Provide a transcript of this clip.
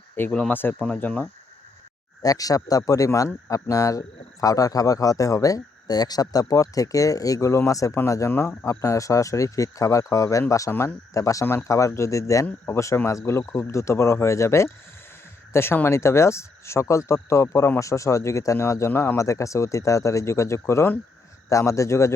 এগুলো মাছের পোনার জন্য এক সপ্তাহ পরিমাণ আপনার পাউডার খাবার খাওয়াতে হবে। তো এক সপ্তাহ পর থেকে এইগুলো মাছের পোনার জন্য আপনারা সরাসরি ফিড খাবার খাওয়াবেন বাসামান। তা বাসামান খাবার যদি দেন অবশ্যই মাছগুলো খুব দ্রুত বড় হয়ে যাবে। তো সম্মানিত ভিউয়ার্স, সকল তথ্য পরামর্শ সহযোগিতা নেওয়ার জন্য আমাদের কাছে অতি তাড়াতাড়ি যোগাযোগ করুন। তা আমাদের যোগাযোগ।